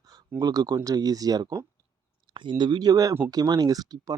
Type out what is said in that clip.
உங்களுக்கு கொஞ்சம் ஈஸியாக இருக்கும். இந்த வீடியோவை முக்கியமாக நீங்கள் ஸ்கிப்.